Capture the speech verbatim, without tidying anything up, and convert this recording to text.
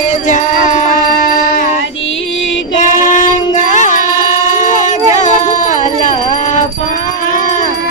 झारी गंगा जल।